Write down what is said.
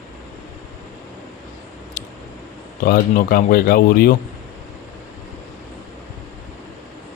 તો આજનું કામ કંઈક આવું રહ્યું.